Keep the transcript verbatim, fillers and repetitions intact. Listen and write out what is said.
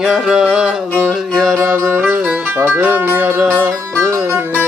Yaralı yaralı, adım yaralı.